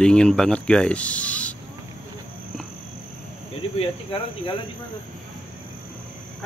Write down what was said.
Dingin banget guys. Jadi Bu Yati sekarang tinggalnya di mana?